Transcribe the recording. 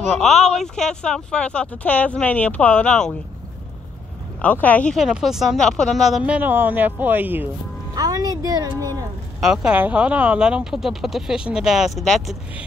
We always catch something first off the Tasmanian pole, don't we? Okay, he finna put something up, put another minnow on there for you. I want to do the minnow. Okay, hold on. Let him put the fish in the basket.